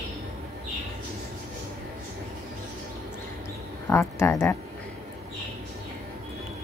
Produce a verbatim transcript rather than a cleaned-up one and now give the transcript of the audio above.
ಆಗ್ತಾಯಿದೆ.